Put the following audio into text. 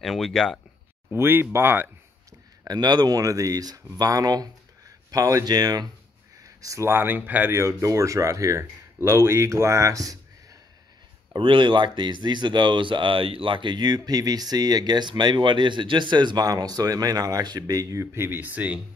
And we bought another one of these vinyl polygem sliding patio doors right here. Low E glass. I really like these. These are those like a UPVC, I guess maybe what it is. It just says vinyl, so it may not actually be UPVC.